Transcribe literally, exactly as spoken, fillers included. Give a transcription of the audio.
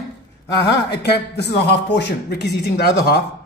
Uh-huh. It came, this is a half portion. Ricky's eating the other half.